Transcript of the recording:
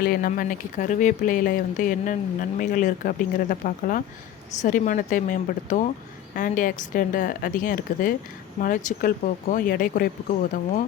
நம்ம இன்றைக்கி கருவேப்பிலையில் வந்து என்ன நன்மைகள் இருக்குது அப்படிங்கிறத பார்க்கலாம். செரிமானத்தை மேம்படுத்தும், ஆன்டி ஆக்சிடெண்ட் அதிகம் இருக்குது, மலச்சிக்கல் போக்கும், எடை குறைப்புக்கு உதவும்.